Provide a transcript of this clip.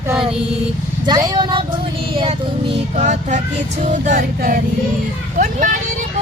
করি, যাইও না ভুলিয়া তুমি, কথা কিছু দরকারি। কোন বাড়ির।